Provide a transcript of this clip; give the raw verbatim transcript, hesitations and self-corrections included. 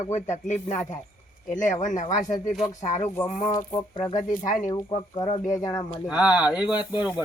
કોઈ તકલીફ ના થાય. એટલે હવે નવાસરથી કોઈક સારું ગામમાં કોઈક પ્રગતિ થાય ને એવું કોઈક કરો બે જણા મળી. હા, એ વાત બરોબર.